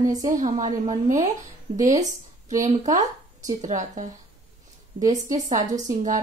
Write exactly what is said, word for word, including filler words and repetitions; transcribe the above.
से हमारे मन में देश प्रेम का चित्र आता है, देश के साजो श्रृंगार।